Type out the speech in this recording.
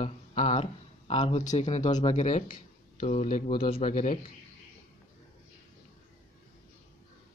আর হচ্ছে এখানে 10 ভাগের 1, তো লিখবো 10 ভাগের 1।